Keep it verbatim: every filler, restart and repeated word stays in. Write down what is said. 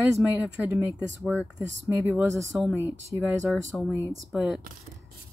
You guys might have tried to make this work. This maybe was a soulmate. You guys are soulmates, but